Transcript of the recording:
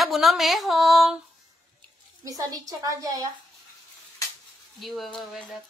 Bunda mehong. Bisa dicek aja ya di www.